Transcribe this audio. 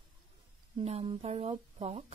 Number of box.